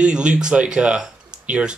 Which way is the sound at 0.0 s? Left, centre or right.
Centre.